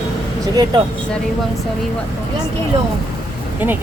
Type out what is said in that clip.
Sige ito. Sariwang sariwa to. Ilang kilo? Kini.